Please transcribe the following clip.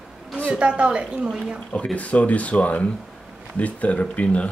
没有大到嘞，一模一样。 Okay, so this one, this terrapin.